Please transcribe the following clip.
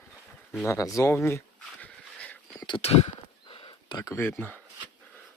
Назовні. Тут так видно.